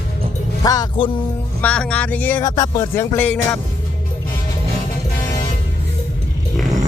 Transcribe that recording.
ถ้าคุณมางานอย่างนี้นะครับ ถ้าเปิดเสียงเพลงนะครับ